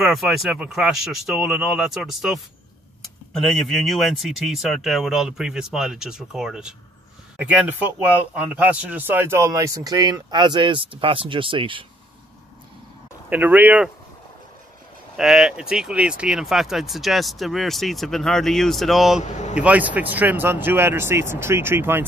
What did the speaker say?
Verify it's never been crashed or stolen, all that sort of stuff. And then you have your new NCT cert there with all the previous mileages recorded. Again, the footwell on the passenger side's all nice and clean, as is the passenger seat. In the rear, it's equally as clean. In fact, I'd suggest the rear seats have been hardly used at all. You've Isofix trims on the two outer seats and 3 3-point